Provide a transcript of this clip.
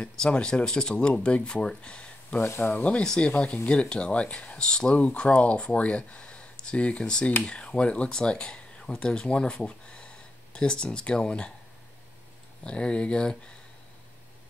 Somebody said it was just a little big for it. But let me see if I can get it to like slow crawl for you so you can see what it looks like with those wonderful pistons going. There you go.